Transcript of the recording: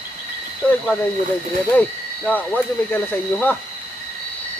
So, kuha na ninyo dahil diri day. Na wa jud may kala sa inyo ha.